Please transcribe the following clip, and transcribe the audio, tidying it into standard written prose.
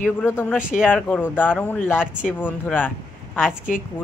ভিডিওগুলো তোমরা শেয়ার করো, দারুণ লাগছে বন্ধুরা। আজকে।